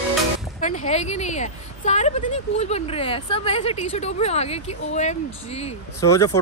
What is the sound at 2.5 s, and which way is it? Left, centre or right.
Speech, centre.